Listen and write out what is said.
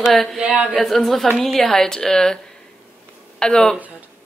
Dass unsere Familie halt, also.